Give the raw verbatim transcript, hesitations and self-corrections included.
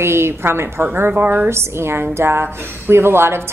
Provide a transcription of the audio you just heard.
Prominent partner of ours, and uh, we have a lot of